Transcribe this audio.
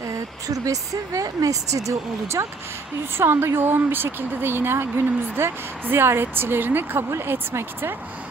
Türbesi ve mescidi olacak. Şu anda yoğun bir şekilde de yine günümüzde ziyaretçilerini kabul etmekte.